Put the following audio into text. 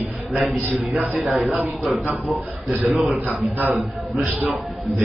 La invisibilidad era el hábito, el campo, desde luego el capital nuestro.